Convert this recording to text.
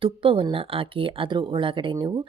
ತುಪ್ಪವನ್ನು ಹಾಕಿ ಅದ್ರ ಒಳಗಡೆ ನೀವು.